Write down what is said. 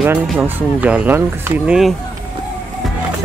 Kan langsung jalan ke sini.